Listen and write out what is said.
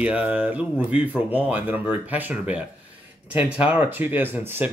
Little review for a wine that I'm very passionate about. Tantara 2017